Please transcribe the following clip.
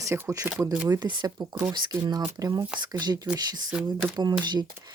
Я хочу подивитися Покровський напрямок. Скажіть, вищі сили, допоможіть.